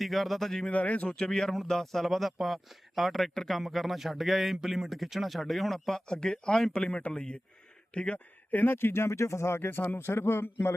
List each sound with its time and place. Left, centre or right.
0.0 s speech: centre
0.7 s speech: left
1.1 s speech: centre
6.1 s speech: centre
8.5 s speech: left
9.6 s speech: left